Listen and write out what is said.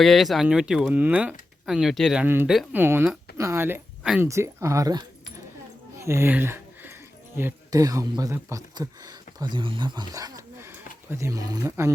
Guys, 501, 502, 3, 4, 5, 6, 7, 8, 9, 10, 11, 12, 13.